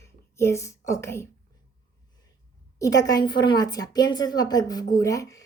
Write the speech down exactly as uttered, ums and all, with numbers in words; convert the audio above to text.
Jest ok. I taka informacja, pięćset łapek w górę.